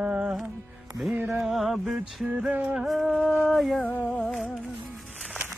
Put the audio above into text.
मेरा बिछड़ा यार।